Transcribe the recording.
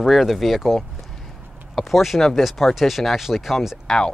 Rear of the vehicle, a portion of this partition actually comes out.